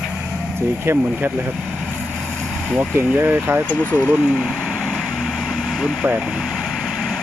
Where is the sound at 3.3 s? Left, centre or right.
Right.